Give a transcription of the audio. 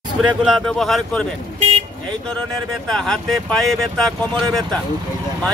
স্প্রেগুলা ব্যবহার করবেন। এই ধরনের ব্যথা, হাতে পায়ে ব্যথা, কোমরে ব্যথা।